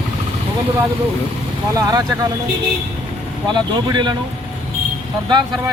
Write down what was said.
మొఘలు రాజులు వాళ్ళ అరాచకాలను, వాళ్ళ దోపిడీలను సర్దార్ సర్వాయి.